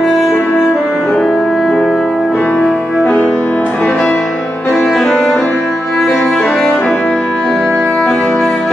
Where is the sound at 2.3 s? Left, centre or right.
Left.